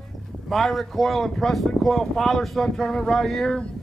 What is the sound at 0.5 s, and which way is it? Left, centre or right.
Speech, centre.